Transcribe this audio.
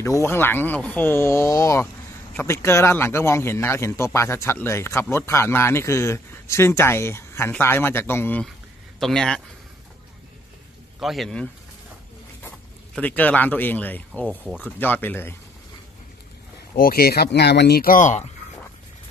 ดูข้างหลัง โอ้โห สติกเกอร์ด้านหลังก็มองเห็นนะครับ เห็นตัวปลาชัดๆเลย ขับรถผ่านมานี่คือชื่นใจหันซ้ายมาจากตรงเนี้ยฮะ ก็เห็นสติกเกอร์ร้านตัวเองเลย โอ้โห สุดยอดไปเลย โอเคครับ งานวันนี้ก็